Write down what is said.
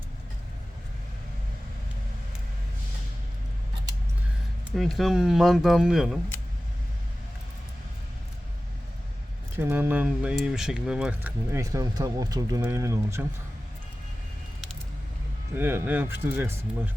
Ekran mandallıyorum. Kenarlarına da iyi bir şekilde baktık mı? Ekran tam oturduğuna emin olacağım. Yerine yapıştıracaksın. Başka.